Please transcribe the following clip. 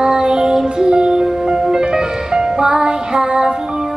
You? Why have you?